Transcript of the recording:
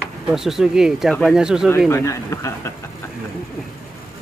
Bos Suzuki, jagoannya Suzuki ini. Banyak.